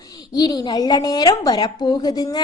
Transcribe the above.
இனி நல்ல நேரம் வரப்போகுதுங்க.